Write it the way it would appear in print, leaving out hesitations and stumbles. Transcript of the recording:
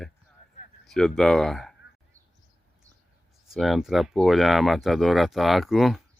Чудово. З центра поля Матадор атаку.